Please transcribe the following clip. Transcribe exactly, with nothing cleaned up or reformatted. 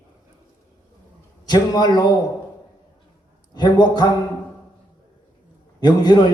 정말로 행복한 영주를.